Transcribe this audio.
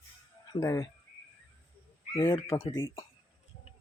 இந்த வேர் பகுதி.